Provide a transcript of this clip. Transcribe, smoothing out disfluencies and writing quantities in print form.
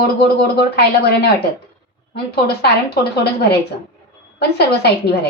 गोड गोड गोड गोड खायला बरं नाही वाटत, म्हणून थोडं सारण थोडं थोडंच भरायचं, पण सर्व साईडनी भरायचं.